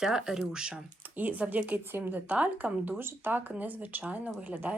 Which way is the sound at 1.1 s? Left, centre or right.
Right.